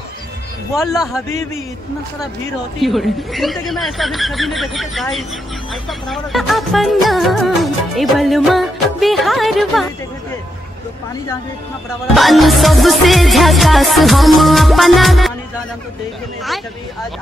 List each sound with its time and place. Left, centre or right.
0.7 s music: centre
2.8 s music: centre
12.2 s music: centre